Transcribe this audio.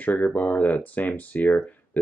Trigger bar, that same sear.